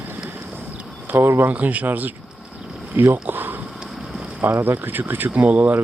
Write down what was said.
Powerbank'ın şarjı yok. Arada küçük küçük molalar.